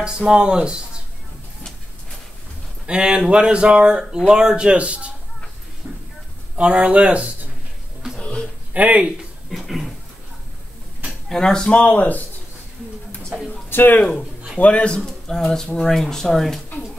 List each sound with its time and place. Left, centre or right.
0.0 s speech: centre
2.9 s speech: centre
5.8 s a sound: right
6.5 s speech: right
8.2 s a sound: centre
8.7 s speech: right
9.5 s a sound: centre
11.2 s speech: centre
11.7 s speech: left
13.7 s speech: left
14.6 s speech: left
15.0 s speech: centre